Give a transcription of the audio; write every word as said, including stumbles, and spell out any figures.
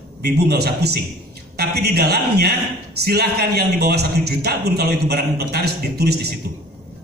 Ibu nggak usah pusing. Tapi di dalamnya silahkan yang di bawah satu juta pun kalau itu barang inventaris ditulis di situ.